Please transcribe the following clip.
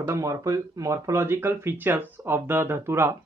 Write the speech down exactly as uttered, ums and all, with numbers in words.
The morpho- morphological features of the Dhatura.